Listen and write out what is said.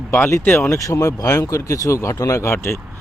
বালিতে অনেক সময় ভয়ঙ্কর কিছু ঘটনা ঘটে।